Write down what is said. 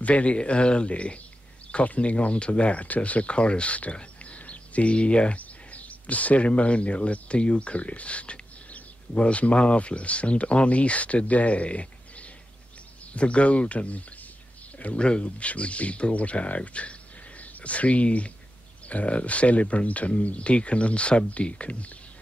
Very early, cottoning onto that as a chorister, the ceremonial at the Eucharist was marvelous. And on Easter Day, the golden robes would be brought out, three celebrant and deacon and subdeacon.